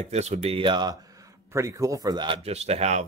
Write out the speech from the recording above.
This would be pretty cool for that, just to have.